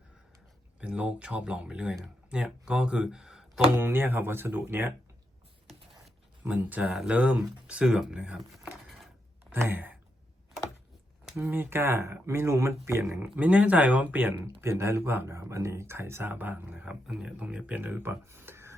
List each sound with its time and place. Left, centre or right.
0.8 s speech: centre
3.8 s speech: right
6.4 s speech: right
9.5 s speech: right
11.3 s speech: right